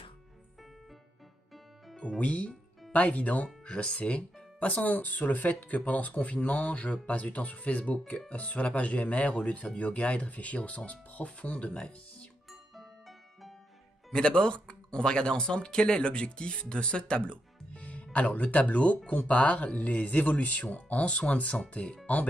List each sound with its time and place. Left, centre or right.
2.0 s speech: left
3.6 s speech: left
4.8 s speech: left
14.1 s speech: left
21.5 s speech: left